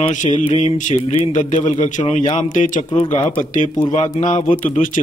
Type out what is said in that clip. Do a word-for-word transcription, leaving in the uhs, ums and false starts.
शीलरीं शीलरीं दद्यवल्कक्षणो यां ते चक्रुर्गाहपत्ये पूर्वाग्नावुत।